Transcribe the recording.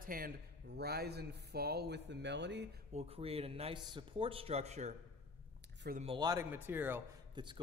Hand rise and fall with the melody will create a nice support structure for the melodic material that's